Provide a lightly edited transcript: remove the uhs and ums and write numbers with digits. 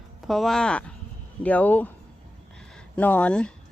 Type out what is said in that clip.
เพราะว่า เดี๋ยว หนอน